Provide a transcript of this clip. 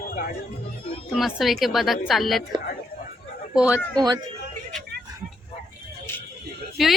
तर मस्तपैकी बदक चाललेत पोहत पोहत. पिऊ.